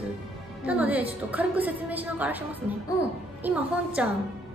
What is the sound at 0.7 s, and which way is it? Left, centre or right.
A woman's voice, centre.